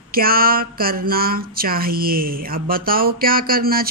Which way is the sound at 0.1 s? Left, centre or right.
Right.